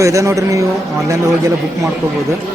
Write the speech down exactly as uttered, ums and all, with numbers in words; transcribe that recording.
ಇದೆ ನೋಡ್ರಿ, ನೀವು ಆನ್ಲೈನ್ ಹೋಗಿ ಎಲ್ಲ ಬುಕ್ ಮಾಡ್ಕೋಬೋದು.